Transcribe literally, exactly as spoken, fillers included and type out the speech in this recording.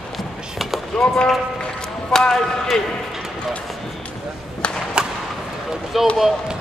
It's over. Five eight. Service over.